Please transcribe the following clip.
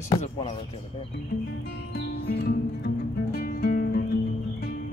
This is the one I wrote the other day.